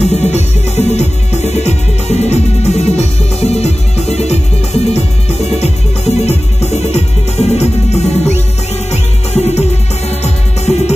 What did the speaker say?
(no speech)